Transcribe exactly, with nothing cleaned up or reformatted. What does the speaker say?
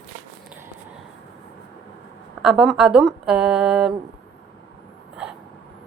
അപ്പം അതും.